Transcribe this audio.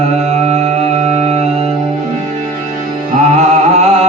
आ.